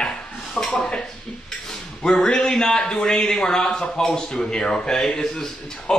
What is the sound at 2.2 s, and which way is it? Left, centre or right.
A man's voice, left.